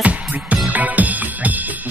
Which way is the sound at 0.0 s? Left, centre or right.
Right.